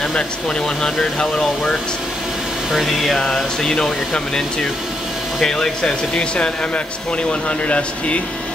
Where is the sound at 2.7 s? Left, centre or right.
Centre.